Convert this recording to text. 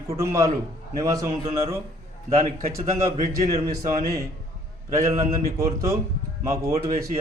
కుటుంబాలు నివాసం ఉంటున్నారు. దానికి ఖచ్చితంగా బ్రిడ్జి నిర్మిస్తామని ప్రజలందరినీ కోరుతూ మాకు ఓటు వేసి.